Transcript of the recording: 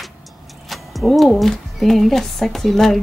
Ooh, damn, you got sexy legs.